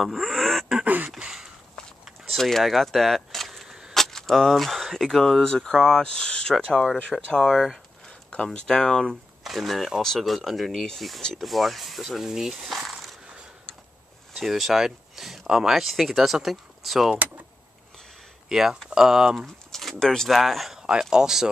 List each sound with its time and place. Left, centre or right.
0.0 s a sound: centre
0.8 s a sound: right
1.1 s a sound: centre
2.2 s speech: centre
7.3 s speech: centre
8.6 s speech: centre
9.4 s speech: centre
14.3 s speech: centre
15.1 s a sound: centre
15.4 s speech: centre
15.7 s speech: centre
18.5 s speech: centre
19.3 s speech: centre